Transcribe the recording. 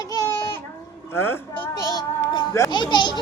Ha? 88. 88.